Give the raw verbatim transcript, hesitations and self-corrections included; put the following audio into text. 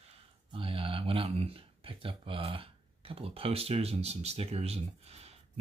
I uh, went out and picked up uh, a couple of posters and some stickers and